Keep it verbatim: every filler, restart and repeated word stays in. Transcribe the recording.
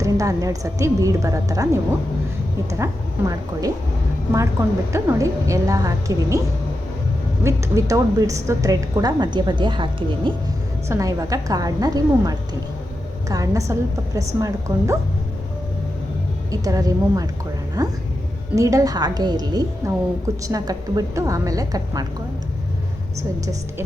ಹತ್ತರಿಂದ ಹನ್ನೆರಡು ಸತಿ ಬೀಡ್ ಬರೋ ಥರ ನೀವು ಈ ಥರ ಮಾಡ್ಕೊಳ್ಳಿ. ಮಾಡ್ಕೊಂಡ್ಬಿಟ್ಟು ನೋಡಿ, ಎಲ್ಲ ಹಾಕಿದ್ದೀನಿ. ವಿತ್ ವಿತೌಟ್ ಬೀಡ್ಸ್ದು ಥ್ರೆಡ್ ಕೂಡ ಮಧ್ಯೆ ಮಧ್ಯೆ ಹಾಕಿದ್ದೀನಿ. ಸೊ ನಾನು ಇವಾಗ ಕಾರ್ಡನ್ನ ರಿಮೂವ್ ಮಾಡ್ತೀನಿ. ಕಾರ್ಡನ್ನ ಸ್ವಲ್ಪ ಪ್ರೆಸ್ ಮಾಡಿಕೊಂಡು ಈ ಥರ ರಿಮೂವ್ ಮಾಡ್ಕೊಳ್ಳೋಣ. ನೀಡಲ್ ಹಾಗೇ ಇರಲಿ, ನಾವು ಕುಚ್ಚನ್ನ ಕಟ್ಟಿಬಿಟ್ಟು ಆಮೇಲೆ ಕಟ್ ಮಾಡ್ಕೊಳ್ಳೋಣ. So just.